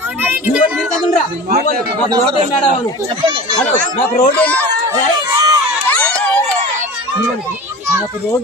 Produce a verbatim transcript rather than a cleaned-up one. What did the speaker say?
నువ్వు మీరు కదులురా. నువ్వు మాకు రోడ్డు మేడం అను. అను, మాకు రోడ్డు నువ్వు మాకు రోడ్డు.